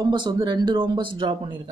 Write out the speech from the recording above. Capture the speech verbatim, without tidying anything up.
Rhombus வந்து ரெண்டு rhombus draw பண்ணியிருக்கேன்.